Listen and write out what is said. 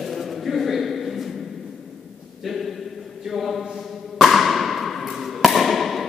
0-3. 0-1.